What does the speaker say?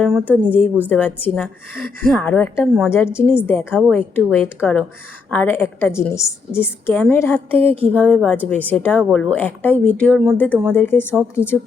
মতো নিজেই বুঝতে পারছি না। আরও একটা মজার জিনিস দেখাবো, একটু ওয়েট করো। আর একটা জিনিস, যে স্ক্যামের হাত থেকে কীভাবে বাঁচবে সেটাও বলবো। একটাই ভিডিওর মধ্যে তোমাদেরকে সব কিছু।